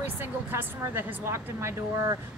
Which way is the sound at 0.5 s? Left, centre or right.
Right.